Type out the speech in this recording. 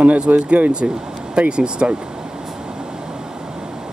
And that's where it's going to, Basingstoke.